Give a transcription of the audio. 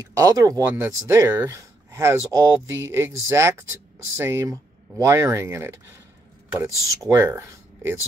Other one that's there has all the exact same wiring in it, but it's square. It's